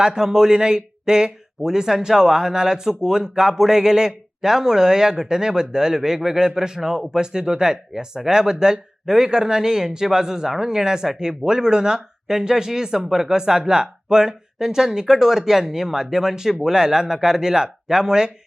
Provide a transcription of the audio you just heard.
थांबवली नाही? ते पोलिसांच्या वाहनाला चुकवून का पुढे गेले? त्यामुळं या घटनेबद्दल वेगवेगळे प्रश्न उपस्थित होत आहेत. या सगळ्याबद्दल रवी करनानी यांची बाजू जाणून घेण्यासाठी बोलभिडूनं त्यांच्याशी संपर्क साधला, पण त्यांच्या निकटवर्तीयांनी माध्यमांशी बोलायला नकार दिला. त्यामुळे